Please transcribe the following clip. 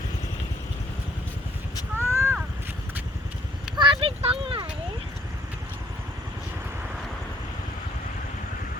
พ่อ พ่อไปตรงไหน